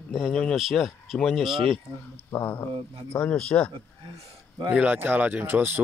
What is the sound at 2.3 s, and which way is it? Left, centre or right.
Speech, left.